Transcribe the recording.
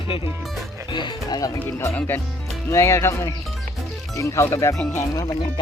เอาครับมากินข้าวนำกันเมื่อยครับมื้อนี้ กินข้าวกับแบบแห้งๆแล้วบรรยากาศ